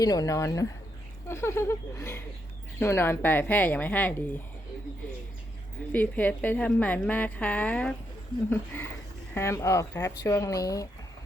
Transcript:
ที่หนูนอนเนอะ หนูนอนไปแพ้ยังไม่หายดี ฟีเพชรไปทำหมันมาครับ ห้ามออกครับช่วงนี้